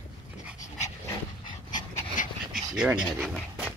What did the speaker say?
You're not even.